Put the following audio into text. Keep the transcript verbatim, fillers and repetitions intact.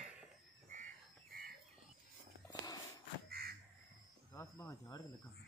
घास बाहर झाड़ लगा।